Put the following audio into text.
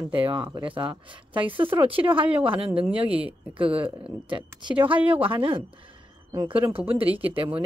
한대요. 그래서 자기 스스로 치료하려고 하는 능력이 치료하려고 하는 그런 부분들이 있기 때문에.